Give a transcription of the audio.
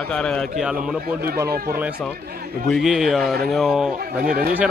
Yaakaar qui a le monopole du ballon pour l'instant. Gouye Gui dañuy.